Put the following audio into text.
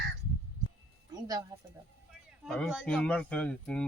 দাও, হাতে দাও। আমি তিনবার খেয়েছি।